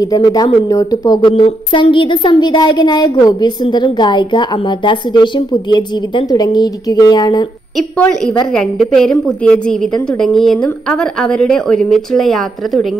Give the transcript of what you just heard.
ജീവിതമിതാ മുന്നോട്ടു പോകുന്നു. സംഗീത സംവിധായകനായ ഗോപി സുന്ദറും ഗായിക അമൃത സുരേഷും പുതിയ ജീവിതം തുടങ്ങിയിരിക്കുകയാണ്. ഇപ്പോൾ ഇവർ രണ്ടുപേരും പുതിയ ജീവിതം തുടങ്ങിയെന്നും അവർ അവരുടെ ഒരുമിച്ചുള്ള യാത്ര തുടങ്ങി.